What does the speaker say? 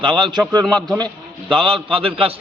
দালাল চক্রের মাধ্যমে দালাল তাদের কাছ।